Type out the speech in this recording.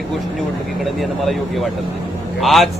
गोष्ट निवडणुकीकडे नेणं मला योग्य वाटत नाही. आज.